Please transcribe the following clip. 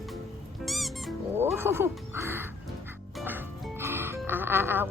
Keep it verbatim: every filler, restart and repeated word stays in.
โอ้ อ่าอ่าอ่า